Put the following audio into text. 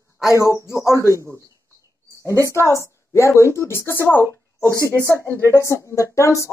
I hope you all doing good. In this class, we are going to discuss about oxidation and reduction in the terms